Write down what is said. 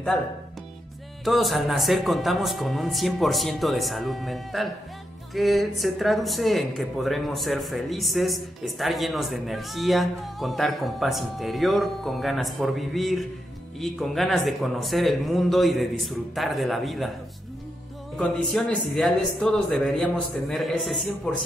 Todos al nacer contamos con un 100% de salud mental, que se traduce en que podremos ser felices, estar llenos de energía, contar con paz interior, con ganas por vivir y con ganas de conocer el mundo y de disfrutar de la vida. En condiciones ideales, todos deberíamos tener ese 100%